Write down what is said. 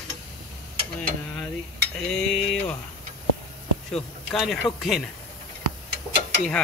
وين هذه؟ أيوه شوف كان يحك هنا في.